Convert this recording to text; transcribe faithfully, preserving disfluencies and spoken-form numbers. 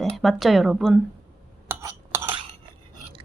맞죠, 여러분?